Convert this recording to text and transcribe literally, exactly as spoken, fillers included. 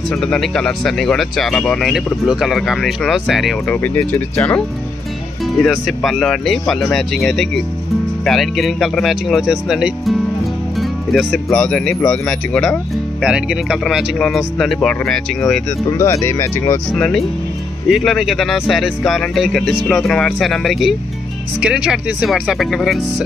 ఉంటుందండి. కలర్స్ అన్నీ కూడా చాలా బాగున్నాయండి. ఇప్పుడు బ్లూ కలర్ కాంబినేషన్లో శారీ ఒకటి ఓపెన్ చేసి చూపించాను. ఇది వచ్చి పళ్ళు అండి. పళ్ళు మ్యాచింగ్ అయితే parrot green colour మ్యాచింగ్లో వచ్చేస్తుందండి. ఇది వస్తే బ్లౌజ్ అండి. బ్లౌజ్ మ్యాచింగ్ కూడా parrot green colour మ్యాచింగ్లోనే వస్తుందండి. బార్డర్ మ్యాచింగ్ ఏదైతే ఉందో అదే మ్యాచింగ్లో వస్తుందండి. వీటిలో మీకు ఏదైనా శారీస్ కావాలంటే ఇక్కడ డిస్ప్లే అవుతున్న వాట్సాప్ నెంబర్కి స్క్రీన్ షాట్ తీసి వాట్సాప్ పెట్టిన ఫ్రెండ్స్.